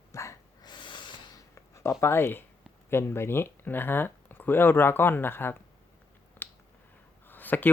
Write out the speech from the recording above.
ต่อไปเป็นใบนี้นะฮะ Cruel Dragon นะครับ สกิล